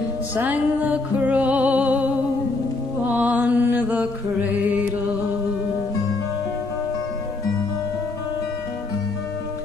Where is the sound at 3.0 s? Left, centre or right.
Centre.